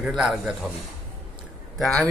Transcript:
হলে আরেক জাত হবে। তা আমি।